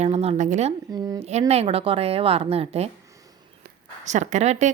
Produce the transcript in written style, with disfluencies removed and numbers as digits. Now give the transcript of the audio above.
വേണമെന്നുണ്ടെങ്കിൽ എണ്ണയും കൂടെ കുറേ വാർന്ന് കിട്ടേ. ശർക്കര വരട്ടി.